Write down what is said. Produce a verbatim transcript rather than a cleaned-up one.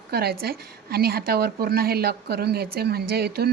करायचं आहे आणि हातावर पूर्ण हे लॉक करून घ्यायचं आहे, म्हणजे इथून.